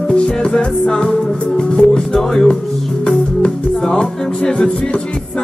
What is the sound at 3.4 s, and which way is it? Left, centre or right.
Music, centre.